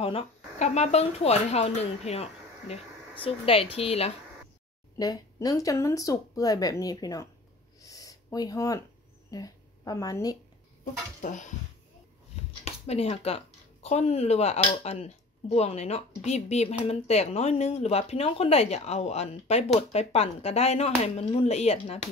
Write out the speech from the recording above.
เนาะกลับมาเบิ่งถั่วที่เฮานึ่งพี่น้องเด้สุกได้ที่ละ เด้นึ่งจนมันสุกเปื่อยแบบนี้พี่น้อง โอ้ยฮ้อนเด้ประมาณนี้ ปุ๊บ บัดนี้เราก็คนหรือว่าเอาอันบ่วงนี่เนาะบีบๆให้มันแตกน้อยนึงหรือว่าพี่น้องคนใดจะเอาอันไปบดไปปั่นก็ได้เนาะให้มันมุ่นละเอียดนะ